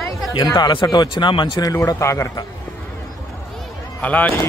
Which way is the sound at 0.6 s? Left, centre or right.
Left.